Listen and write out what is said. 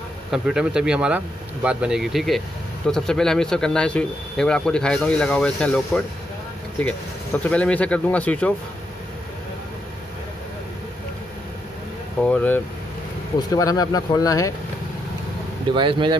Computer में, तभी हमारा बात बनेगी, ठीक है। तो सबसे पहले हमें इसे करना है, एक बार आपको दिखा देता हूँ, ये लगा हुआ है इसका लॉक कोड, ठीक है। सबसे पहले मैं इसे कर दूँगा स्विच ऑफ, और उसके बाद हमें अपना खोलना है डिवाइस में।